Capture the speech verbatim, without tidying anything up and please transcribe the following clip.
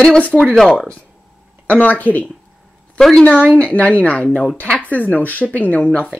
But it was forty dollars. I'm not kidding. thirty-nine ninety-nine. No taxes, no shipping, no nothing.